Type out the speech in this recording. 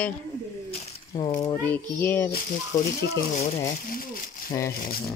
और एक ये है, थोड़ी सी कहीं और है। हाँ।